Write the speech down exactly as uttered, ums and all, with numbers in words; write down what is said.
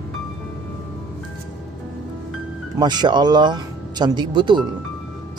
Masya Allah, cantik betul.